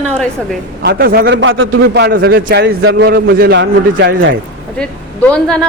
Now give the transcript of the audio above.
जनावर आहे सगळे? आता साधारण आता तुम्ही पाहा, सगळे 40 जनावर, म्हणजे लहान मोठे 40 आहेत. म्हणजे दोन जनावर.